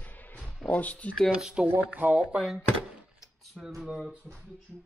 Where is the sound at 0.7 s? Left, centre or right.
Left.